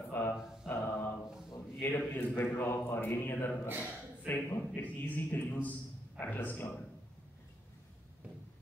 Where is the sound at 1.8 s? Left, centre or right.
Left.